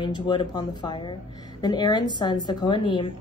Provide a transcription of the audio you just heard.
Wood upon the fire. Then Aaron's sons, the Kohanim,